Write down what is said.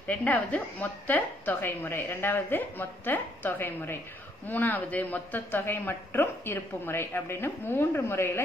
ரெண்டாவது மொத்த தொகை முறை, ரெண்டாவது மொத்த தொகை முறை, மூணாவது மொத்த தொகை மற்றும் இருப்பு முறை அப்படின்னு மூன்று முறையில.